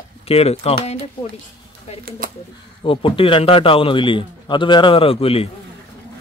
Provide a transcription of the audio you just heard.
കേട്. ആ, ഓ, പൊട്ടി രണ്ടായിട്ടാവുന്നതില്ലേ? അത് വേറെ വേറെ വെക്കൂല്ലേ?